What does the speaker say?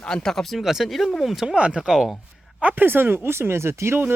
안타깝습니까? 전 이런 거 보면 정말 안타까워. 앞에서는 웃으면서 뒤로는.